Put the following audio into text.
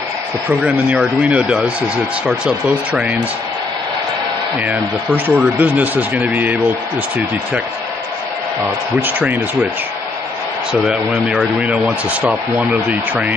The program in the Arduino does is it starts up both trains, and the first order of business is going to be able is to detect which train is which, so that when the Arduino wants to stop one of the trains,